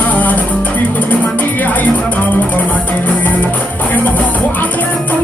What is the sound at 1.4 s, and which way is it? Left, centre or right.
Music, left.